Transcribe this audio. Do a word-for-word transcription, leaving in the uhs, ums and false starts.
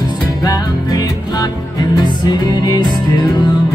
About three o'clock and the city's still.